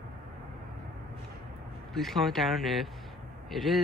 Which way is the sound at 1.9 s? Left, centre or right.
Centre.